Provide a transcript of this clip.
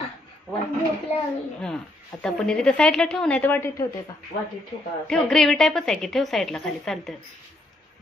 भूक लागली. हां, आता पनीर इथं साईडला ठेवू, नाही तर वाटीत ठेवते का? वाटीत ठेवू का? ठेव, ग्रेव्ही टाईपच आहे की, ठेव साईडला खाली, चालतं.